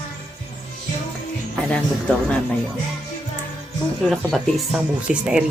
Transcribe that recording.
Anang bugtaw nanay, oh. Oh, nakabati sang boses na.